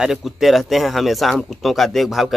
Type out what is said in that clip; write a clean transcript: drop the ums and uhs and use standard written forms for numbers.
सारे कुत्ते रहते हैं, हमेशा हम कुत्तों का देखभाल।